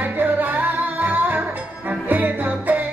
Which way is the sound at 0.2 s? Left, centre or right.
Right.